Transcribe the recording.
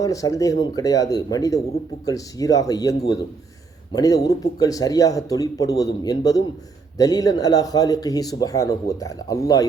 சந்தேகமும் கிடையாது. மனித உறுப்புக்கள் சீராக இயங்குவதும் மனித உறுப்புக்கள் சரியாக தொழிற்படுவதும் என்பதும் தலீலன் அலா ஹாலிகிஹி சுப்ஹானஹு வ தஆலா, அல்லாஹ்.